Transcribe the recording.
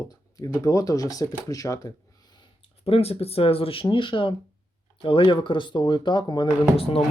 І до пілота вже все підключати. В принципі, це зручніше, але я використовую так. У мене він в основному.